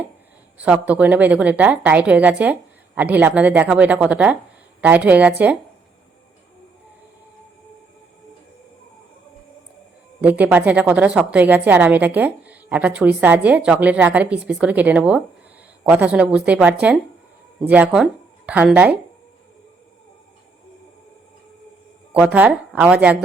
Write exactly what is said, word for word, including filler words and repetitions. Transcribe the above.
শক্ত করে নেবো। এই দেখুন, এটা টাইট হয়ে গেছে। আর ঢেলে আপনাদের দেখাবো এটা কতটা টাইট হয়ে গেছে। দেখতে পাচ্ছেন এটা কতটা শক্ত হয়ে গেছে। আর আমি এটাকে একটা ছুরির সাহায্যে চকলেটের আকারে পিস পিস করে কেটে নেব। কথা শুনে বুঝতেই পারছেন যে এখন ঠান্ডায় কথার আওয়াজ একদম।